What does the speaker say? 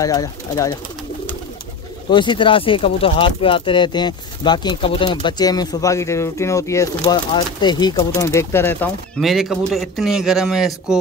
आजा आजा आजा आजा। तो इसी तरह से कबूतर हाथ पे आते रहते हैं। बाकी कबूतर के बच्चे में सुबह की रूटीन होती है, सुबह आते ही कबूतर में देखता रहता हूँ। मेरे कबूतर इतने गर्म है, इसको।